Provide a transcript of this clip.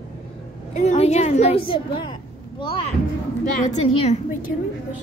And then they just closed it black. Black. What's in here? Wait, can we push?